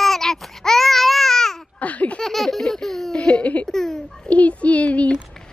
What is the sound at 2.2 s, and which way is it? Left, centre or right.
Baby laughter, centre.